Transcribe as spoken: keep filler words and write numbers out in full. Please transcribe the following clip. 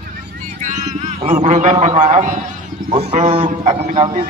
Seluruh penonton mohon maaf untuk adu penalti.